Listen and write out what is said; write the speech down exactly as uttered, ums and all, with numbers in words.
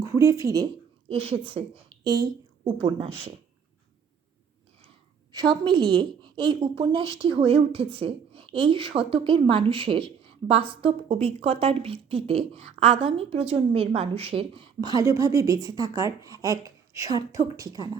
ঘুরে ফিরে এসেছে এই উপন্যাসে। সব মিলিয়ে এই উপন্যাসটি হয়ে উঠেছে এই শতকের মানুষের বাস্তব অভিজ্ঞতার ভিত্তিতে আগামী প্রজন্মের মানুষের ভালোভাবে বেঁচে থাকার এক সার্থক ঠিকানা।